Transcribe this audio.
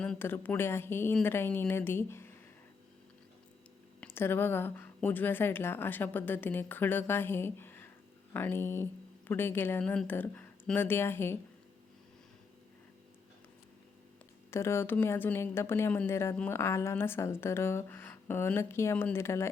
नंतर पुढे आहे इंद्रायणी नदी. तर बघा, उजव्या साईडला अशा पद्धतीने खडक आहे आणि पुढे गेल्यानंतर नदी आहे. तर तुम्ही अजून एकदा पण या मंदिरात मग आला नसाल तर नक्की या मंदिराला.